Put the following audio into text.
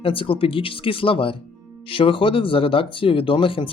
Энциклопедический словарь, що виходив за редакцією відомих.